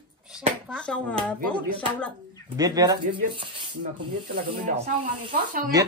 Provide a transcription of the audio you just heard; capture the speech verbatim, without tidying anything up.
Sâu quá. Sâu là bố sâu là. Biết viết á? Biết viết nhưng mà không biết, tức là không biết đọc. Sâu mà thì có sâu. Biết.